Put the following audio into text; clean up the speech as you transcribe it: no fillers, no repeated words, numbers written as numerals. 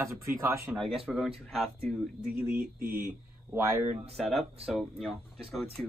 As a precaution, I guess we're going to have to delete the wired setup. So, you know, just go to